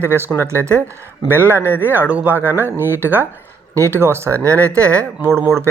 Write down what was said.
వేసుకున్నట్లయితే బెల్ల అనేది అడుగు భాగాన నీట్గా వస్తుంది. నేనైతే మూడు మూడు.